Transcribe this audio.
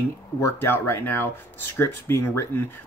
Worked out right now, scripts being written.